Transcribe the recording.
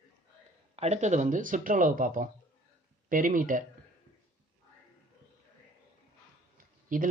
அடுத்தது வந்து சுற்றளவு பார்ப்போம், பெரிமீட்டர். இதில்.